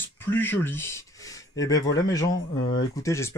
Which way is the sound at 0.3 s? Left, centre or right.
Centre.